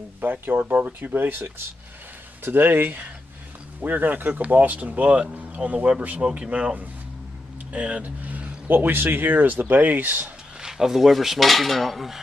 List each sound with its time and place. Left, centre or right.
0.2 s speech: right
7.7 s speech: right
8.6 s speech: right
10.6 s cutlery: centre